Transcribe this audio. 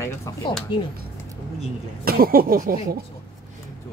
ก็สองเกต โอ้ยิงหนึ่ง โอ้ยิงอีกแล้ว